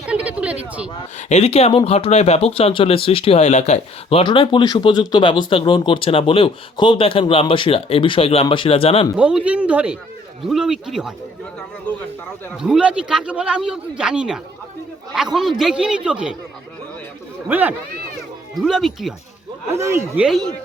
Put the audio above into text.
এখান থেকে তুলে দিচ্ছি। এদিকে এমন ঘটনায় ব্যাপক চাঞ্চল্যের সৃষ্টি হয় এলাকায়। ঘটনায় পুলিশ উপযুক্ত ব্যবস্থা গ্রহণ করছে না বলেও ক্ষোভ দেখান গ্রামবাসীরা। এ বিষয়ে গ্রামবাসীরা জানান, বহুদিন ধরে ধুলো বিক্রি হয়। ধুলো যে কাকে বলে আমিও তো জানি না, এখনো দেখিনি চোখে, বুঝলেন? ধুলো বিক্রি হয়। আমি বলি, এই।